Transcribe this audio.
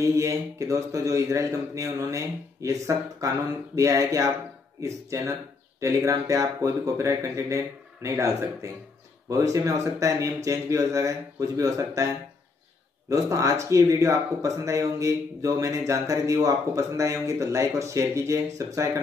यही है कि दोस्तों जो इजराइल कंपनी है उन्होंने ये सख्त कानून दिया है कि आप इस चैनल टेलीग्राम पे आप कोई भी कॉपीराइट कंटेंट नहीं डाल सकते। भविष्य में हो सकता है नियम चेंज भी हो सकता है, कुछ भी हो सकता है। दोस्तों आज की ये वीडियो आपको पसंद आई होंगी, जो मैंने जानकारी दी वो आपको पसंद आई होंगी तो लाइक और शेयर कीजिए, सब्सक्राइब।